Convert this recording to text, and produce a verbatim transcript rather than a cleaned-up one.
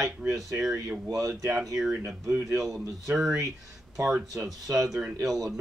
Risk area was down here in the Bootheel of Missouri, parts of southern Illinois.